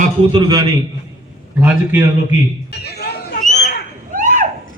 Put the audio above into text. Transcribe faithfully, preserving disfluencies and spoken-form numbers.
నా కూతురు కానీ రాజకీయాల్లోకి.